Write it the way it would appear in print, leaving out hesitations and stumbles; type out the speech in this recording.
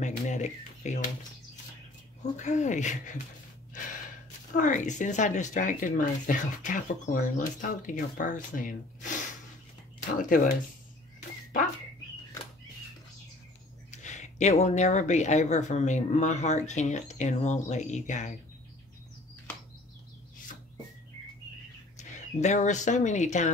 Magnetic field. Okay. All right, since I distracted myself, Capricorn, let's talk to your person. Talk to us. Bye. It will never be over for me. My heart can't and won't let you go. There were so many times.